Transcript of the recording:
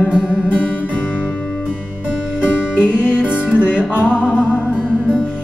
It's who they are.